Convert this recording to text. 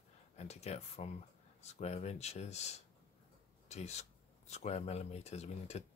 And to get from square inches to square millimeters, we need to